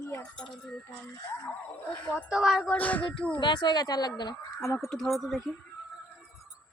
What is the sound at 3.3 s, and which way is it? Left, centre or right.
Speech, left.